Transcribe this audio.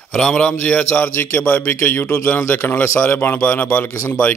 Ram Ram ji, HRGK by BK YouTube channel देखने वाले सारे बाण भाई ने बालकृष्ण भाई।